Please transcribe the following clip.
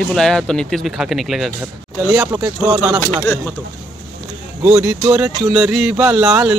बुलाया है तो नीतीश भी खा के निकलेगा घर। चलिए आप लोग को एक और गाना सुनाते हैं। गोरी तोर चुनरी बा लाल।